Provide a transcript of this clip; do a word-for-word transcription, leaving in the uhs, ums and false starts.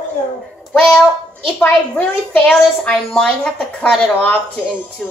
Well, if I really fail this, I might have to cut it off to into.